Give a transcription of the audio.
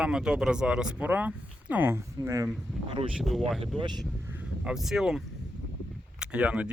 Саме добра зараз пора, ну, не беручи до уваги дощ. А в цілому, я надію.